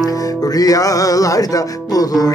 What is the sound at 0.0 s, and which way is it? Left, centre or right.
Music, left.